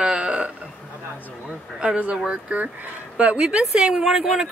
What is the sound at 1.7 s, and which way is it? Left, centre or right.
Speech, right.